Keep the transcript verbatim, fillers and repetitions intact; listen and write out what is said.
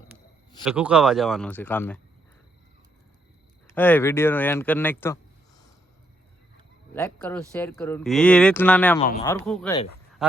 કુકાવા જવાનું છે કામે. એ વિડીયોનો એન્ડ કરી નાખ તો. લાઈક કરો, શેર કરો. એ રીતના ને આમાં હરખું કર.